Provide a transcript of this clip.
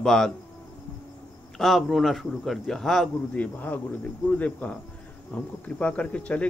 बाद आप रोना शुरू कर दिया, हा गुरुदेव, हा गुरुदेव। गुरुदेव कहाँ, हमको कृपा करके चले।